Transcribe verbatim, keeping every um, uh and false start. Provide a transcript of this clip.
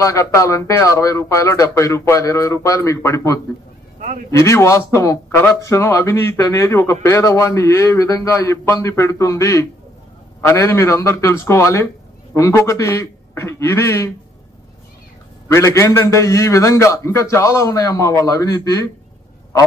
కట్టాలంటే అరవై రూపాయలు, డెబ్బై రూపాయలు, ఇరవై రూపాయలు మీకు పడిపోద్ది. ఇది వాస్తవం. కరప్షన్, అవినీతి అనేది ఒక పేదవాడిని ఏ విధంగా ఇబ్బంది పెడుతుంది అనేది మీరు అందరు తెలుసుకోవాలి. ఇంకొకటి, ఇది వీళ్ళకేంటంటే ఈ విధంగా ఇంకా చాలా ఉన్నాయమ్మా వాళ్ళ అవినీతి.